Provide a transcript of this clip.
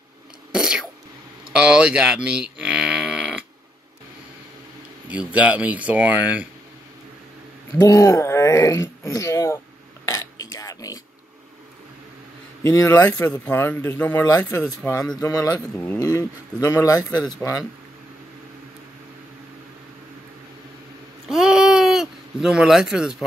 Oh, he got me. You got me, Thorn. He got me. You need a life feather pond. There's no more life feathers pond. There's no more life feathers. There's no more life feathers pond. Oh, there's no more life feathers pond.